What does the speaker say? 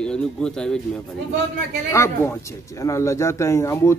Ni go ta, i bɛ jumɛn falen? Ah bon, cɛ, tiɲɛ na, laja ta in an b'o.